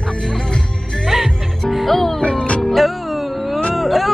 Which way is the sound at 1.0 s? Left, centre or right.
Centre.